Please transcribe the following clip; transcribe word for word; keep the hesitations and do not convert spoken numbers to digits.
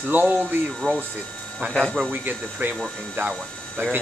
Slowly roasted, and that's where we get the flavor in that one. Like.